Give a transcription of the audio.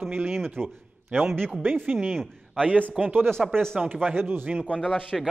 milímetros. É um bico bem fininho. Aí, com toda essa pressão que vai reduzindo, quando ela chegar